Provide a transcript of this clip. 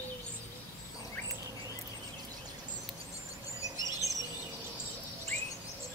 (no speech)